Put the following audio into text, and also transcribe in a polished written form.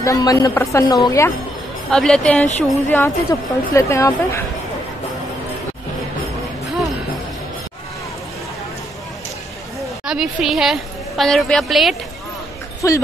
एकदम मन प्रसन्न हो गया। अब लेते हैं शूज़ यहाँ से, चप्पल्स लेते हैं यहाँ पे। हाँ। अभी फ्री है, 15 रुपया प्लेट, फुल।